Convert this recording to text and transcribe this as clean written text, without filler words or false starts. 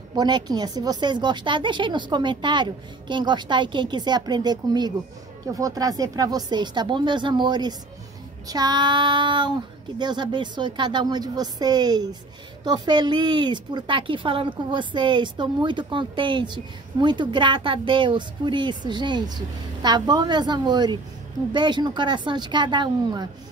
Bonequinha, se vocês gostarem, deixa aí nos comentários. Quem gostar e quem quiser aprender comigo, que eu vou trazer pra vocês, tá bom, meus amores? Tchau! Que Deus abençoe cada uma de vocês. Tô feliz por estar aqui falando com vocês. Tô muito contente, muito grata a Deus por isso, gente. Tá bom, meus amores? Um beijo no coração de cada uma.